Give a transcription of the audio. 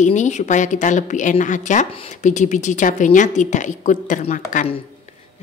Ini supaya kita lebih enak aja, biji-biji cabenya tidak ikut termakan.